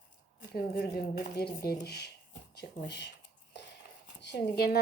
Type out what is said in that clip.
Gümbür gümbür bir geliş çıkmış. Şimdi genel